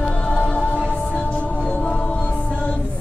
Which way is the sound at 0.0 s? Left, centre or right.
Left.